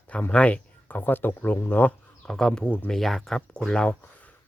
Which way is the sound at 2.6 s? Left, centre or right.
Left.